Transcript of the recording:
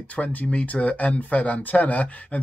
20 meter end-fed antenna and